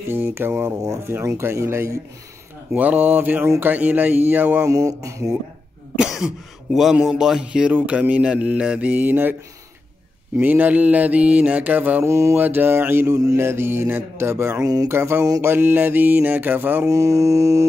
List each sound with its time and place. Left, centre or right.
0.1 s mantra: right
0.7 s mantra: right
1.0 s mantra: right
2.7 s mantra: centre
4.6 s mantra: right
5.9 s speech: centre; by 9.4 s right
10.4 s mantra: right
12.0 s mantra: right
12.4 s mantra: right
13.1 s mantra: right
13.4 s mantra: right
16.9 s mantra: right